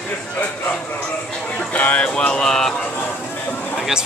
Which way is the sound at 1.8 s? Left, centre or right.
Left.